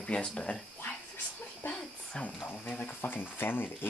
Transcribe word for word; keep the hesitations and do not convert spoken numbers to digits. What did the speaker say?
Creepy ass bed. Why are there so many beds? I don't know. They have like a fucking family of eight.